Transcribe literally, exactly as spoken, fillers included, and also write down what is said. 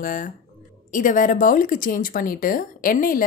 இதை வேறு பவுலுக்கு சேஞ்ச் பண்ணிவிட்டு எண்ணெயில்.